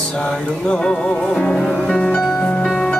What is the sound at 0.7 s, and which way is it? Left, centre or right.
Music, centre.